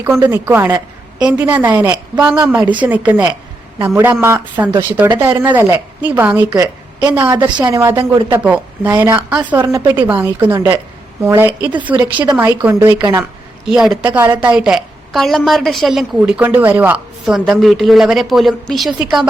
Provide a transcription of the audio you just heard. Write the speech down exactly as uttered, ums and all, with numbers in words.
കൊണ്ട് നിൽക്കുവാണ്. എന്തിനാ നയനെ വാങ്ങാൻ മടിച്ചു നിൽക്കുന്നേ? നമ്മുടെ അമ്മ സന്തോഷത്തോടെ തരുന്നതല്ലേ, നീ വാങ്ങിക്ക് എന്ന് ആദർശ അനുവാദം കൊടുത്തപ്പോ നയന ആ സ്വർണ്ണപ്പെട്ടി വാങ്ങിക്കുന്നുണ്ട്. മോളെ, ഇത് സുരക്ഷിതമായി കൊണ്ടുവയ്ക്കണം. ഈ അടുത്ത കാലത്തായിട്ട് കള്ളന്മാരുടെ ശല്യം കൂടിക്കൊണ്ടുവരുവാ. സ്വന്തം വീട്ടിലുള്ളവരെ പോലും വിശ്വസിക്കാൻ.